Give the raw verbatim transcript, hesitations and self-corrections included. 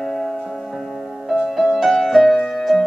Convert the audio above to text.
(no speech)